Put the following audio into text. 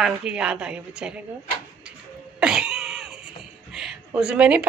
की याद आ गई बेचारे को। उसमें नहीं।